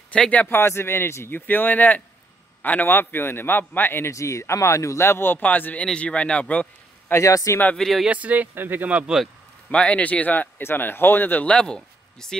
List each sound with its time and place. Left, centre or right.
0.1 s speech: left
0.5 s speech: left
4.0 s speech: left; by 6.7 s centre
7.2 s speech: left
7.7 s speech: centre
8.1 s speech: right
9.7 s speech: centre
10.6 s speech: left
11.4 s speech: centre